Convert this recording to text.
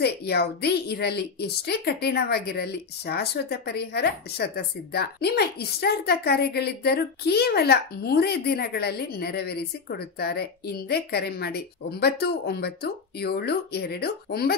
ಯಾವುದೇ ಇರಲಿ, ಎಷ್ಟೇ ಕಠಿಣವಾಗಿರಲಿ, ಶಾಶ್ವತ ಪರಿಹಾರ ಶತಸಿದ್ಧ. ನಿಮ್ಮ ಇಷ್ಟಾರ್ಥ ಕಾರ್ಯಗಳಿದ್ದರೂ ಕೇವಲ 3 ದಿನಗಳಲ್ಲಿ ನೆರವೇರಿಸಿಕೊಡುತ್ತಾರೆ. ಹಿಂದೆ ಕರೆ ಮಾಡಿ 99729.